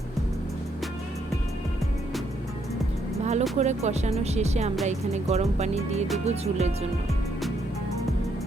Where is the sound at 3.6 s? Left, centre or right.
Right.